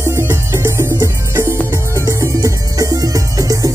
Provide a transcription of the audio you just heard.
(no speech)